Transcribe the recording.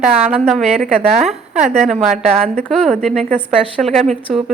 ఆనందం వేరు కదా, అదనమాట. అందుకు దీన్ని స్పెషల్గా మీకు.